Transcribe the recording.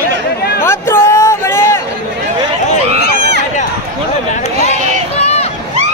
ಮಾತ್ರ.